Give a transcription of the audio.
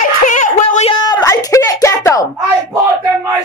I can't, William! I can't get them! I bought them myself!